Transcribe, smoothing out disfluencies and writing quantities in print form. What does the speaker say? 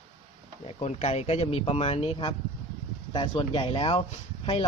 เนี่ยกลไกก็จะมีประมาณนี้ครับ แต่ส่วนใหญ่แล้วให้เรา